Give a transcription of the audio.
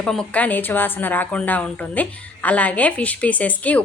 ముక్క నీచు వాసన రాకుండా ఉంటుంది. అలాగే ఫిష్ పీసెస్కి.